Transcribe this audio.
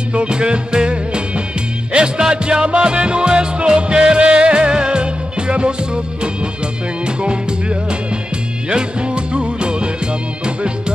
Crecer esta llama de nuestro querer que a nosotros nos hacen confiar y el futuro dejando de estar.